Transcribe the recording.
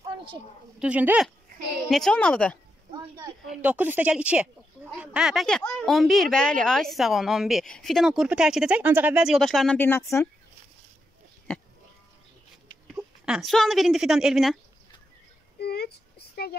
12. Düzgündür? Xeyr. Neçə olmalıdır? 14. 9 üstəgəl 2. Hə, bəlkə 11, bəli, ay sağ olun, 11. Fidan o qrupu tərk edəcək, ancaq əvvəlcə yoldaşlarından birini atsın. Hə. Hə, sualını ver indi Fidan Elvinə. 3 üstəgəl.